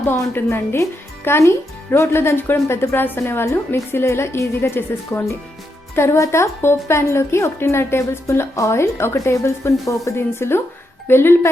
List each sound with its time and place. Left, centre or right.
0.3 s speech: left
6.0 s speech: left